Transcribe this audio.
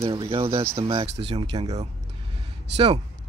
There we go, that's the max the zoom can go. So,